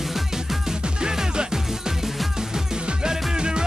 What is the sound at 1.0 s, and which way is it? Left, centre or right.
Music, right.